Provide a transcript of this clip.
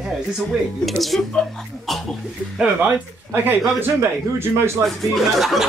Hair. Is this a wig? Never mind. Okay, Babatunde, who would you most like to be?